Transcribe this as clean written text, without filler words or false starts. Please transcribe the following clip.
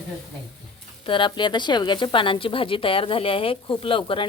तर आपली आता शेवग्याच्या पानांची भाजी तयार झाली आहे. खूप लवकर.